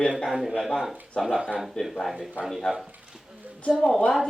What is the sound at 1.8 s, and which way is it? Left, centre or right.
Speech, centre.